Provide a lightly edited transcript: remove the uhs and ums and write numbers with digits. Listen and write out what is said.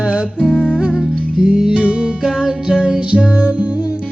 แผล ที่อยู่กลางใจฉัน